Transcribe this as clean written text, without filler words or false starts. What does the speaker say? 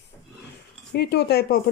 I tutaj po